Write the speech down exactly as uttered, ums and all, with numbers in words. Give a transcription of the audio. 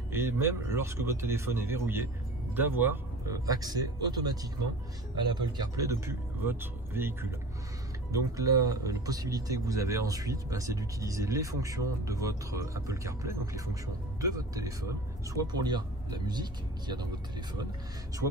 Et même lorsque votre téléphone est verrouillé, d'avoir accès automatiquement à l'Apple CarPlay depuis votre véhicule. Donc là, la possibilité que vous avez ensuite, bah, c'est d'utiliser les fonctions de votre Apple CarPlay, donc les fonctions de votre téléphone, soit pour lire la musique qu'il y a dans votre téléphone, soit